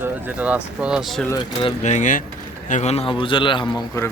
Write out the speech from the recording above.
যেটা রাজপ্রাসাদ ছিল এটা ভেঙে এখন আবু জেহেলের হাম্মাম করে।